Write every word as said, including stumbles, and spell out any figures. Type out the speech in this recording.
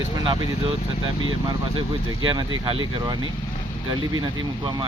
Basement આપી દીધો છતાં બી અમારી પાસે કોઈ જગ્યા નથી ખાલી કરવાની, ગલી બી નથી મૂકવામાં.